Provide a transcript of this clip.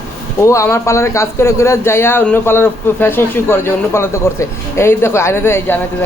ও আমার পার্লারে কাজ করে করে যাইয়া অন্য পার্লারে ফ্যাশন শো করে, যে অন্য পার্লারে করছে। এই দেখো আয়নাতে, এই যে আয়নাতে।